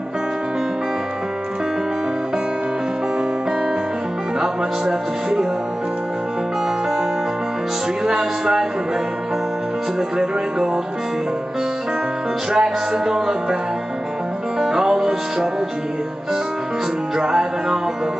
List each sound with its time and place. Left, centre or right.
4.4 s speech: centre
8.0 s music: centre
12.5 s music: centre
14.6 s music: centre
17.2 s music: centre